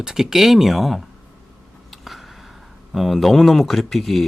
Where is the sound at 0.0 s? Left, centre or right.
Centre.